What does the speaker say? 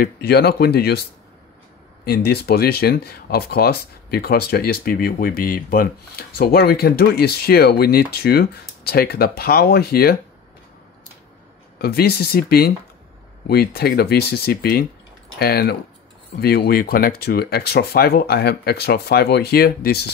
You are not going to use in this position, of course, because your ESPB will be burned. So what we can do is here, we need to take the power here, VCC pin, we take the VCC pin and we connect to extra 5 volt. I have extra 5 volt here. This is